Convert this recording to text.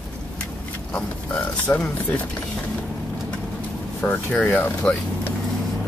I'm $7.50 for a carry-out plate.